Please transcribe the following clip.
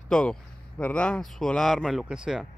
Todo, ¿verdad? Su alarma y lo que sea.